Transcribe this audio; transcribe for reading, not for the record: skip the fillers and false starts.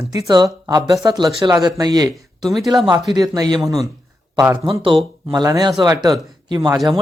तिचं अभ्यासात लक्ष लागत नाहीये, तुम्ही तिला माफी देत नाहीये म्हणून. पार्थ म्हणतो, मला नाही असं वाटत की माझ्यामुळे.